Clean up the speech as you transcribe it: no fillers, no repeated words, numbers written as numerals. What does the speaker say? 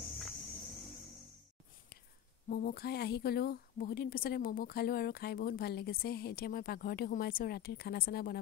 ম'ম' খাই আহি গ'লোঁ। বহুদিন পিছতে ম'ম' খালোঁ আৰু খাই বহুত ভাল লাগিছে। এতিয়া মই পাকঘৰতে সোমাইছোঁ ৰাতিৰ খানা চানা বনাব।